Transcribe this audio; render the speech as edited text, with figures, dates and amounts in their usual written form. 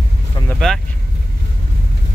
From the back.